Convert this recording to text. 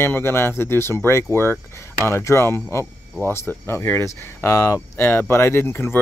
And we're gonna have to do some brake work on a drum. Oh, lost it. Oh, here it is. But I didn't convert.